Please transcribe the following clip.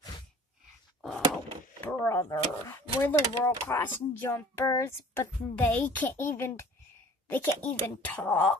Oh, brother. We're the world-class jumpers, but they can't even talk.